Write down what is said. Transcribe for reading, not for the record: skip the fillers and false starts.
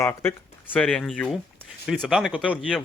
Практик, серія New. Дивіться, даний котел є.